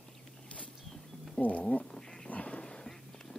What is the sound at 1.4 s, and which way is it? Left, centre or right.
Speech, left.